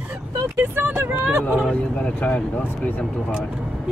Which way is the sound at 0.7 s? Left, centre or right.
Right.